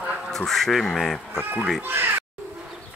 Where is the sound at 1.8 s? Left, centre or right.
Right.